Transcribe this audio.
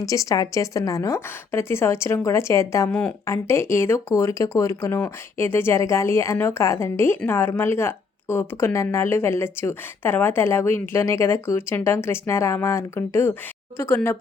నుంచి స్టార్ట్ చేస్తున్నాను. ప్రతి సంవత్సరం కూడా చేద్దాము అంటే ఏదో కోరిక కోరుకునో ఏదో జరగాలి అనో కాదండి. నార్మల్గా ఓపికన్నన్నాళ్ళు వెళ్ళొచ్చు. తర్వాత ఎలాగో ఇంట్లోనే కదా కూర్చుంటాం కృష్ణారామ అనుకుంటూ ఓపికన్నప్పుడు.